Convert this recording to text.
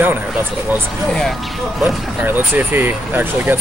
Down air, that's what it was. Yeah. But, alright, let's see if he actually gets.